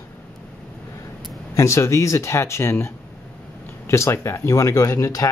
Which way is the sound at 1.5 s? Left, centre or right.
Left.